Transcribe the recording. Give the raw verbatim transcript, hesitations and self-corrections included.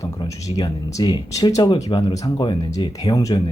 그런 주식이었는지, 실적을 기반으로 산 거였는지, 대형주였는지.